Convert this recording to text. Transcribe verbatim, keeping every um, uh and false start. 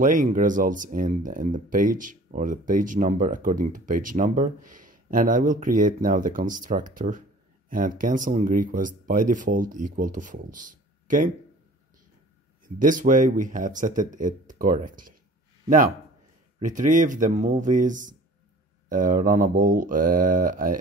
Displaying results in, in the page or the page number according to page number. And I will create now the constructor and canceling request by default equal to false. Okay, this way we have set it, it correctly. Now retrieve the movies uh, runnable uh,